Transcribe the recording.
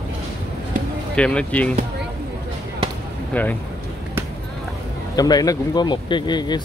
Kem nó chiên. Rồi. Trong đây nó cũng có một cái.